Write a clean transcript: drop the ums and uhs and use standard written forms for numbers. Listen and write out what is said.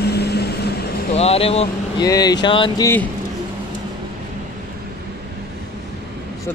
तो आ रहे हैं वो, ये ईशान जी।